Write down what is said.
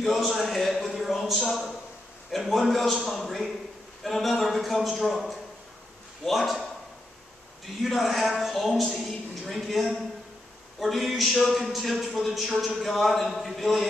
Goes ahead with your own supper, and one goes hungry, and another becomes drunk. What? Do you not have homes to eat and drink in? Or do you show contempt for the church of God and humiliate